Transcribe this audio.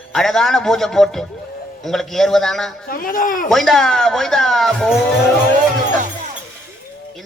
அழகான பூஜை போட்டு உங்களுக்கு ஏறுவதானா? சம்மதம். கோவிந்தா கோவிந்தா கோவிந்தா.